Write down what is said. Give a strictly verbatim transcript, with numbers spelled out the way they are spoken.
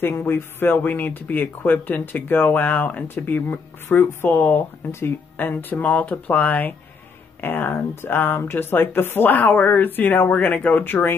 We feel we need to be equipped and to go out and to be fruitful and to and to multiply. And um, just like the flowers, you know, we're gonna go drink.